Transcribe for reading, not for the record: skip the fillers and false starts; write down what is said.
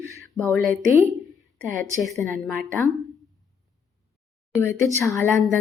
Bowl అయితే తయారు చేశాను అనమాట. ఇవైతే చాలా అందంగా.